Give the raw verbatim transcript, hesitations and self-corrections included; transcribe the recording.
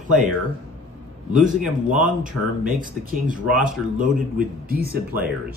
Player. Losing him long-term makes the Kings roster loaded with decent players.